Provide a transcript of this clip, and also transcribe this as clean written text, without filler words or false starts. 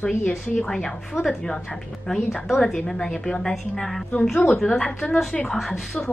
所以也是一款养肤的底妆产品，容易长痘的姐妹们也不用担心啦。总之，我觉得它真的是一款很适合。